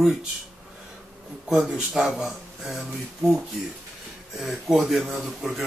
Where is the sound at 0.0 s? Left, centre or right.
Centre.